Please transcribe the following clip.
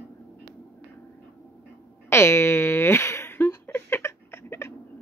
Eh.